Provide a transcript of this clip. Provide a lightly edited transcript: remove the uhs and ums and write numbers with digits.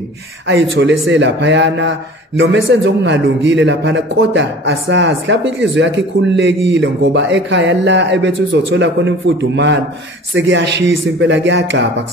Ayithole selaphayana noma esenza okungalungile laphana, kodwa asazi mhlawumbe inhliziyo yakhe ikhululekile ngoba ekhaya la ebethi uzothola khona imfudumalo sekuyashisa impela, kuyagxabha.